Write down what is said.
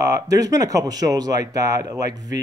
There's been a couple shows like that, like V.